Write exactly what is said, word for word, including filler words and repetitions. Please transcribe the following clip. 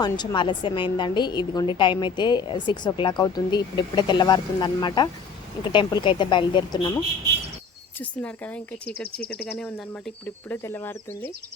కొంచెం ఆలస్యమైందండి. ఇదిగోండి, టైం అయితే సిక్స్ ఓ క్లాక్ అవుతుంది. ఇప్పుడిప్పుడే తెల్లవారుతుంది అనమాట. ఇంకా టెంపుల్కి అయితే బయలుదేరుతున్నాము. చూస్తున్నారు కదా, ఇంకా చీకటి చీకటిగానే ఉందన్నమాట. ఇప్పుడు ఇప్పుడే తెల్లవారుతుంది.